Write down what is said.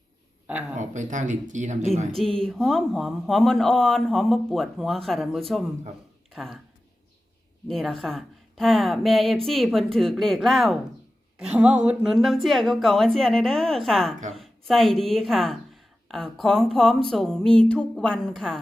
ออกไปทางลิ้นจี่นำจักหน่อย ลิ้นจี่หอมหอมหอมอ่อนๆหอมบ่ปวดหัวค่ะท่านผู้ชม ครับ ค่ะ นี่ล่ะค่ะ ถ้าแม่ FC เพิ่นถืกเลขลาวก็มาอุดหนุนน้ำเชียร์กับเก่ามาเชียร์ในเด้อค่ะ ครับ ใส่ดีค่ะของพร้อมส่งมีทุกวันค่ะ